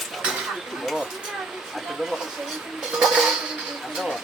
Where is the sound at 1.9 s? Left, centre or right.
Centre.